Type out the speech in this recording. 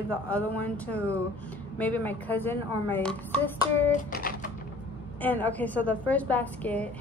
The other one to maybe my cousin or my sister. And okay, so the first basket.